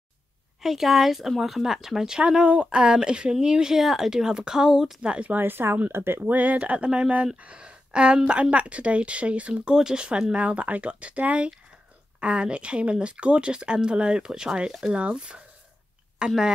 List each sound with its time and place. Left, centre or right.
0.6 s speech: centre
2.1 s speech: right
3.7 s speech: centre
5.0 s speech: right
5.4 s speech: right
5.9 s speech: right
6.3 s speech: right
9.8 s speech: centre
10.3 s speech: right
16.2 s speech: centre